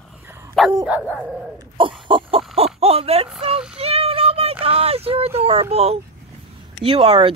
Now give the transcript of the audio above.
Oh, that's so cute. Oh my gosh, you're adorable. You are